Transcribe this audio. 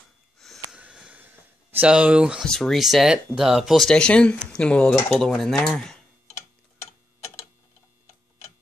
So let's reset the pull station, and we'll go pull the one in there.